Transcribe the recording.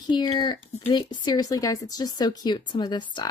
Here, seriously guys, it's just so cute, some of this stuff.